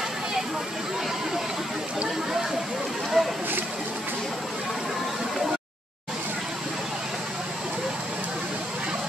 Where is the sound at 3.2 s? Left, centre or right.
Centre.